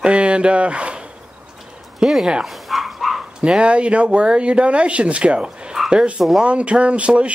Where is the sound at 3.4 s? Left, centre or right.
Right.